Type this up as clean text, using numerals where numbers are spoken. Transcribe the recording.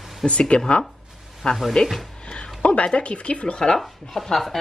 نسقمها ها هوليك، ومن بعد كيف كيف الأخرى نحطها في.